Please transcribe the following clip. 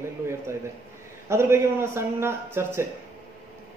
ಎಲ್ಲೆಲ್ಲೂ ಏರ್ತಾ ಇದೆ. ಅದ್ರ ಬಗ್ಗೆ ಒಂದು ಸಣ್ಣ ಚರ್ಚೆ.